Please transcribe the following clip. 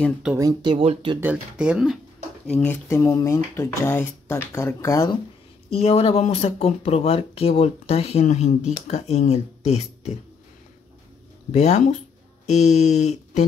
120 voltios de alterna. En este momento ya está cargado. Y ahora vamos a comprobar qué voltaje nos indica en el tester. Veamos.